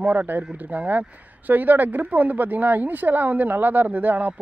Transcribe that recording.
Tyre கொடுத்துருக்காங்க. So இதோட grip வந்து பார்த்திங்கன்னா இனிஷியலாக வந்து நல்லா தான் இருந்தது. ஆனால்